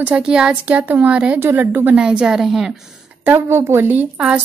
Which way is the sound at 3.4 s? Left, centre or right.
Right.